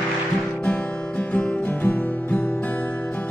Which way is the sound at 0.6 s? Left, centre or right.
Left.